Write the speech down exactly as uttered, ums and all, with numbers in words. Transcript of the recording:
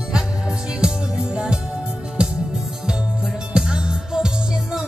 가끔씩 우는가. 푸른 안복시.